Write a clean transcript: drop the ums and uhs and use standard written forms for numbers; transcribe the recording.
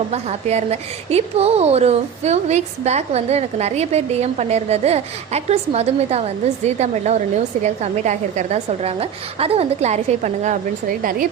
ரொம்ப ஹாப்பியாக இருந்தேன். இப்போது ஒரு few weeks back வந்து எனக்கு நிறைய பேர் டிஎம் பண்ணியிருந்தது, ஆக்ட்ரஸ் மதுமிதா வந்து ஜீ தமிழில் ஒரு new serial commit ஆகியிருக்கிறதா சொல்கிறாங்க, அதை வந்து கிளாரிஃபை பண்ணுங்க அப்படின்னு சொல்லி நிறைய.